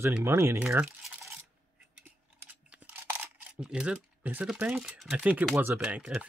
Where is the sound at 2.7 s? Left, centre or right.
Right.